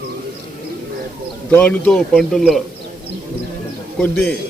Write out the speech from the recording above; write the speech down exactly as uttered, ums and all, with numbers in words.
దానితో పంటల కొన్ని.